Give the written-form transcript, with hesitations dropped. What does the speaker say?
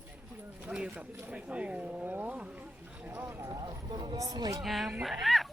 วิวแบบ โอ้โห สวยงามมาก